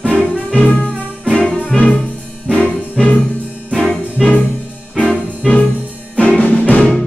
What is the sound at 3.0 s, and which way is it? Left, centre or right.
Music, centre.